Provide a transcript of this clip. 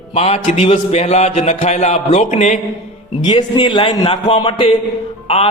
5 દિવસ પહેલા જ નખાયેલા આ બ્લોકને ગેસની લાઈન નાખવા માટે આ